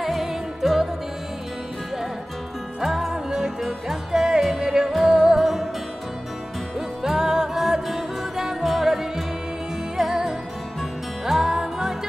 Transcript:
Todo dia, à noite eu cantei melhor o fado da Mouraria. À noite.